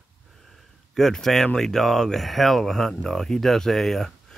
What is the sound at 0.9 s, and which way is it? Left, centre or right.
Speech, centre.